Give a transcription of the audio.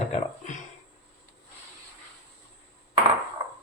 ചേർക്കണം.